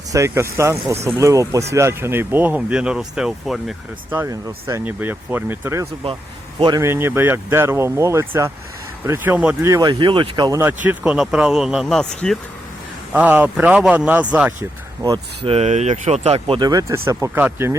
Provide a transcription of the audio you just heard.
Цей каштан особливо посвячений Богом, він росте у формі хреста, він росте ніби як в формі тризуба, в формі ніби як дерево молиться. Причому от ліва гілочка, вона чітко направлена на схід, а права на захід. От, якщо так подивитися по карті.